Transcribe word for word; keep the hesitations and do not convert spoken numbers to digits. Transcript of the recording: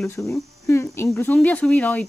Lo subí. Incluso un día subí dos y